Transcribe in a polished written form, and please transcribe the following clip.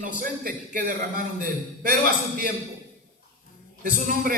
Inocente que derramaron de él, pero a su tiempo. Es un hombre.